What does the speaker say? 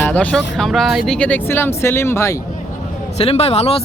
দর্শক, আমরা এদিকে দেখছিলাম সেলিম ভাই। সেলিম ভাই ভালো।